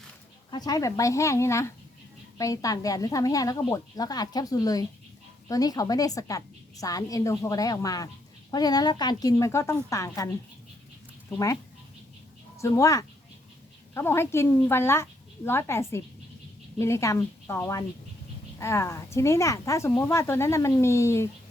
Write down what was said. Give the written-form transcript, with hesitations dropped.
เขาใช้แบบใบแห้งนี่นะ ไปตากแดดหรือทำให้แห้งแล้วก็บดแล้วก็อัดแคปซูลเลย ตัวนี้เขาไม่ได้สกัดสารเอนโดโฟกไดออกมา เพราะฉะนั้นแล้วการกินมันก็ต้องต่างกัน ถูกไหมสมมติว่า เขาบอกให้กินวันละ180มิลลิกรัมต่อวัน ทีนี้เนี่ย ถ้าสมมติว่าตัวนั้นนะมันมี